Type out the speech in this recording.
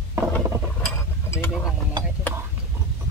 Để gần ấy chứ.